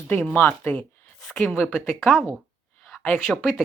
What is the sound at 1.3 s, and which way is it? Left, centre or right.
Speech, centre.